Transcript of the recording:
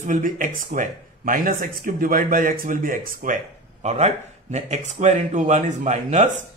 Will be x square. Minus x cube divided by x will be x square. Alright? Now x square into 1 is minus.